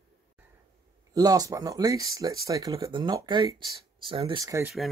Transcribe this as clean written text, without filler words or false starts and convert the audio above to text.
Last but not least, let's take a look at the NOT gate. So in this case, we only